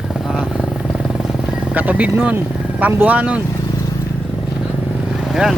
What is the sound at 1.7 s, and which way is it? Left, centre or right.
Speech, centre.